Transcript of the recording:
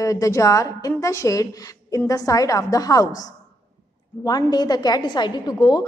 the jar in the shade in the side of the house. One day the cat decided to go